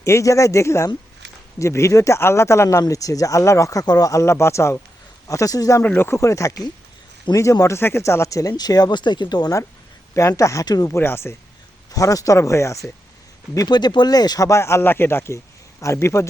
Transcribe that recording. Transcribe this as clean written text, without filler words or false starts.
এই জায়গায় দেখলাম যে ভিডিওতে আল্লাহ তাআলার নাম নিচ্ছে যে আল্লাহ রক্ষা করো, আল্লাহ বাঁচাও। অথচ যদি আমরা লক্ষ্য করে থাকি, উনি যে মোটরসাইকেল চালাচ্ছিলেন সেই অবস্থায় কিন্তু ওনার প্যান্টটা হাঁটুর উপরে আছে, ফরজ তরফ হয়ে আছে। বিপদে পড়লে সবাই আল্লাহকে ডাকে, আর বিপদ।